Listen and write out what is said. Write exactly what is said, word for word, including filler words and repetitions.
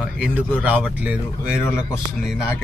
ఎందుకు రావట్లేదు, వేరే వాళ్ళకి వస్తుంది, నాకు.